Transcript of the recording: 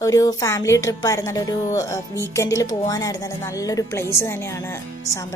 ഒരു ഫാമിലി ട്രിപ്പായിരുന്നാലും ഒരു വീക്കെൻഡിൽ പോകാനായിരുന്നാലും നല്ലൊരു പ്ലേസ് തന്നെയാണ്.